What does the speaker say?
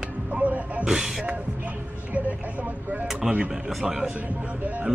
I'm gonna be back. That's all I gotta say.